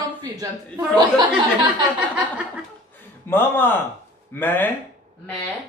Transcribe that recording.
Pigeon. From the pigeon. Mama, मैं। मैं।